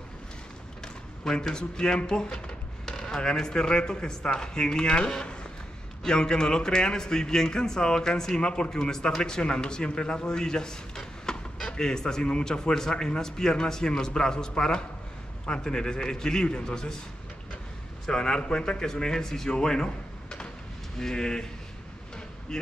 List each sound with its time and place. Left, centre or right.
1.5 s a man's voice: centre
11.3 s a sound: centre
11.7 s a man's voice: centre
18.0 s a man's voice: centre
22.5 s speech: centre